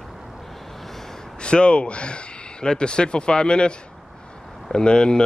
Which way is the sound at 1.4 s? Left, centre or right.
Left.